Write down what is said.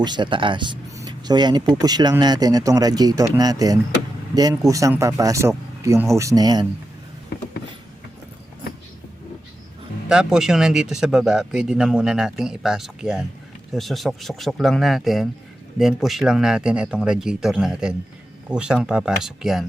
Sa taas. So yan, ipupush lang natin itong radiator natin. Then kusang papasok yung hose na yan. Tapos yung nandito sa baba, pwede na muna nating ipasok yan. So susok-suksok lang natin, then push lang natin itong radiator natin. Kusang papasok yan.